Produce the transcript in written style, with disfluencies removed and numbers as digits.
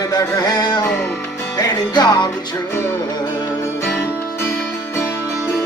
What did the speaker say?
Our ground, and in God we trust.